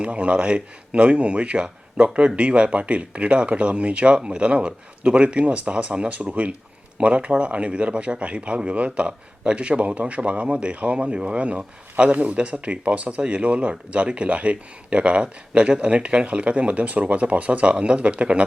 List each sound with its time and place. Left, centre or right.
0.0 s speech: right